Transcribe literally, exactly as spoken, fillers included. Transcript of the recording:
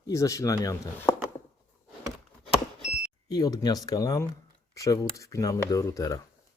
I zasilanie anteny. I od gniazdka LAN przewód wpinamy do routera.